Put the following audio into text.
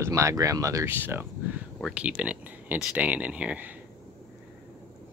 Was my grandmother's, so we're keeping it. It's staying in here.